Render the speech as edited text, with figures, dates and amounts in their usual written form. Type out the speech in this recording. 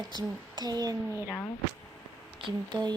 김태연이랑 김도윤.